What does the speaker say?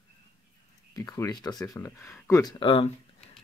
Wie cool ich das hier finde. Gut.